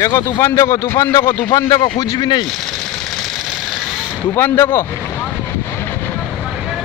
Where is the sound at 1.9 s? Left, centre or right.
Left.